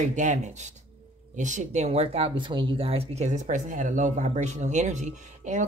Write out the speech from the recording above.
Damaged. And shit didn't work out between you guys because this person had a low vibrational energy. And of